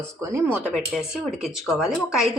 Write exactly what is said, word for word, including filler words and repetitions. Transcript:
పోసుకొని మూత పెట్టేసి ఉడికించుకోవాలి. ఒక ఐదు.